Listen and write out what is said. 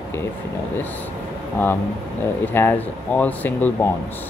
Okay, if you know this, it has all single bonds.